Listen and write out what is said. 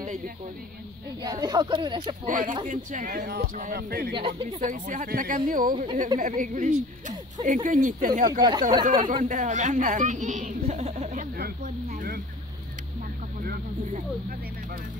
Mindegy, mikor. Igen, akkor üres a pohara. De egyébként senki nem úgy csinálja, mindenki visszaviszi. Hát nekem jó, mert végül is én könnyíteni akartam a dolgon, de ha nem, nem. Nem kapod meg. Nem kapod meg az.